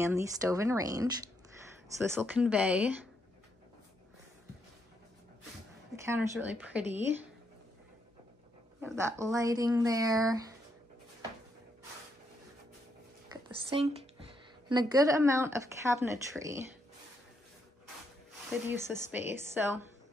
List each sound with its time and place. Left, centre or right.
0.0 s speech: centre
6.0 s speech: centre
8.8 s speech: centre
13.3 s a sound: centre
14.7 s speech: centre
18.5 s speech: centre